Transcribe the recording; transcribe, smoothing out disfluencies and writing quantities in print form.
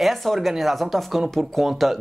Essa organização tá ficando por conta